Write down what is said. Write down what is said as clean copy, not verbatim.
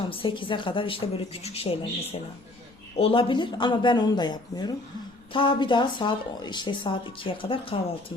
8'e kadar işte böyle küçük şeyler mesela olabilir ama ben onu da yapmıyorum. Ta bir daha saat işte saat 2'ye kadar kahvaltımı.